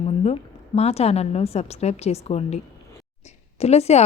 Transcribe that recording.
ముందు మా ఛానల్ను సబ్స్క్రైబ్ చేసుకోండి. తులసి.